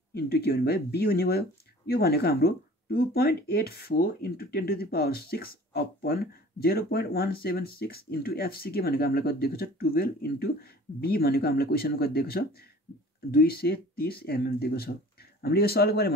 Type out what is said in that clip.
Into के हुने भयो? बी हुने भयो। यो भनेको हाम्रो 2.84 into 10 to the power 6 upon 0.176 into FCK भनेको हामीलाई कति दिएको छ? 12 इन्टु बी भनेको हामीलाई क्वेसनमा कति दिएको छ? 230 mm दिएको छ। हामीले यो सल्भ गऱ्यौँ।